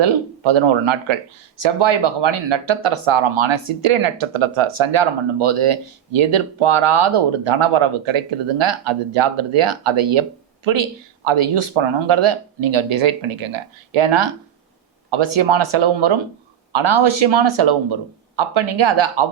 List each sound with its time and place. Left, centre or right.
0.0 s speech: right
11.3 s speech: right
12.3 s speech: right
15.3 s speech: right